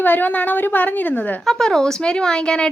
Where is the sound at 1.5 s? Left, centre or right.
Centre.